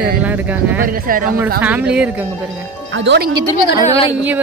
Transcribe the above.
எல்லாம் இருக்காங்க, அவங்களோட ஃபேமிலியே இருக்காங்க பாருங்க. அதோட இங்க திரும்பி அதோட இங்க.